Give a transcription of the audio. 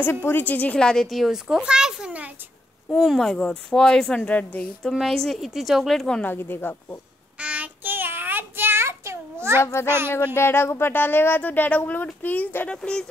ऐसे पूरी चीजें खिला देती है उसको। 500। Oh my God, 500 देगी तो मैं इसे इतनी चॉकलेट कौन ला के देगा आपको? सब पता है मेरे को डैडा को पटा लेगा तो डैडा को बोलेगा प्लीज डैडा प्लीज।